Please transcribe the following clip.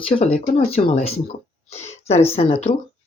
Цю велику, ну, а цю малесеньку. Зараз все натру.